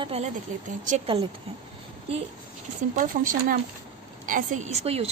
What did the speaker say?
पहले देख लेते हैं, चेक कर लेते हैं कि सिंपल फंक्शन में हम ऐसे इसको यूज।